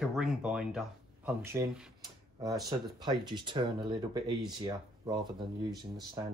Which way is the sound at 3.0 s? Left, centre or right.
Centre.